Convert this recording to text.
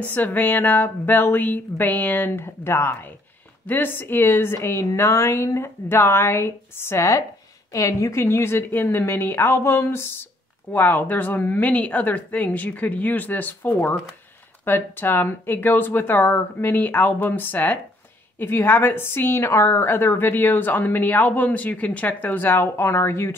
Savannah Belly Band Die. This is a 9 die set, and you can use it in the mini albums. Wow, there's many other things you could use this for, but it goes with our mini album set. If you haven't seen our other videos on the mini albums, you can check those out on our YouTube.